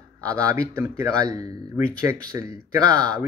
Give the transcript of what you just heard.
David me tirka el rejects, tirka